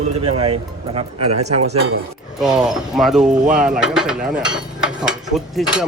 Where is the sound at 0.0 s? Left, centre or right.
Right.